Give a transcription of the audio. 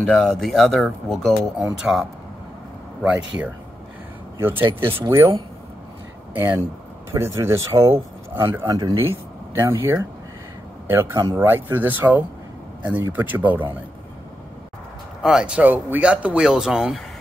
The other will go on top right here. You'll take this wheel and put it through this hole underneath down here. It'll come right through this hole, and then you put your bolt on it. All right, so we got the wheels on.